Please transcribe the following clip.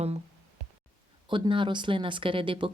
Одна рослина скереди.